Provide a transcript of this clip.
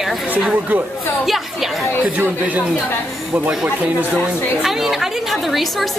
So you were good? Yeah. Could you envision what Kane is doing? I mean, I didn't have the resources.